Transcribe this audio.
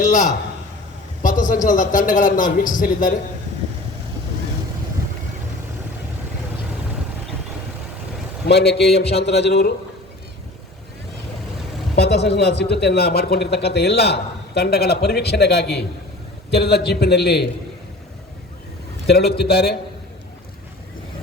ಎಲ್ಲ ಪಥಸಂಚಲನದ ತಂಡಗಳನ್ನು ವೀಕ್ಷಿಸಲಿದ್ದಾರೆ. ಮಾನ್ಯ KM ಶಾಂತರಾಜರವರು ಪಥಸಂಚಲನ ಸಿದ್ಧತೆಯನ್ನು ಮಾಡಿಕೊಂಡಿರ್ತಕ್ಕಂಥ ಎಲ್ಲ ತಂಡಗಳ ಪರಿವೀಕ್ಷಣೆಗಾಗಿ ತೆರೆದ ಜೀಪಿನಲ್ಲಿ ತೆರಳುತ್ತಿದ್ದಾರೆ.